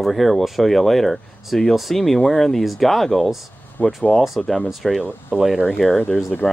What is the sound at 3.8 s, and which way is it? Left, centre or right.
Speech, left.